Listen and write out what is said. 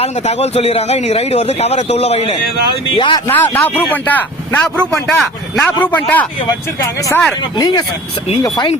ஆளுங்க தகவல் சொல்லிடுறாங்க, இன்னைக்கு ரைடு வருது, கவரை உள்ள வைன்னு. நான் ப்ரூவ் பண்ணிட்டா? நான் ப்ரூவ் பண்ணிட்டா? நான் ப்ரூவ் பண்ணிட்டா? வச்சிருக்காங்க. சார், நீங்க ஃபைன்.